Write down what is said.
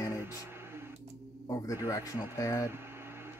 Advantage over the directional pad.